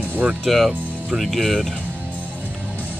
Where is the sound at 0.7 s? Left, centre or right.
Right.